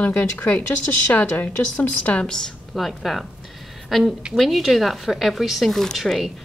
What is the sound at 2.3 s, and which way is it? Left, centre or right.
Speech, centre.